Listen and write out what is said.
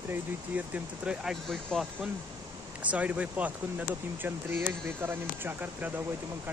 3 دۄہہِ تیٖر، تِم تہِ ترٛٲے 1 بجہِ پَتھ کُن، 1:30 بجہِ پَتھ کُن۔ مےٚ دوٚپ یِم چٮ۪ن ترٛیش، بیٚیہِ کَرَن یِم چَکر، 3 دۄہ وٲتۍ یِمَن۔